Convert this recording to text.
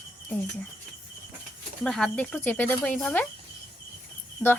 এই যে এবার হাত দিয়ে একটু চেপে দেবো এইভাবে। 10।